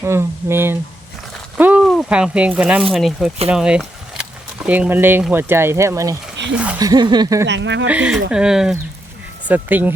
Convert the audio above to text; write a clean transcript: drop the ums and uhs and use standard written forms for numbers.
แม่น ปู้ฟังเพลงไปนำมื้อนี้พี่น้องเอ้ย เพลงบรรเลงหัวใจแท้มื้อนี้ หลังมาฮอดพี่บ่ เออ สติง